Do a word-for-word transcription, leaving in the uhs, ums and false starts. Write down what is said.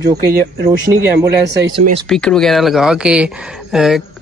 जो कि रोशनी की एम्बुलेंस है, इसमें स्पीकर वगैरह लगा के।